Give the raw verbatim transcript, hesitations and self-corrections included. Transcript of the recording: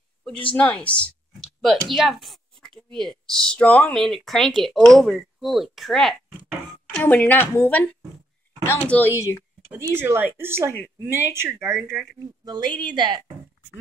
which is nice. But you gotta freaking be a strong man to crank it over. Holy crap. And when you're not moving, that one's a little easier. But these are like, this is like a miniature garden tractor. The lady that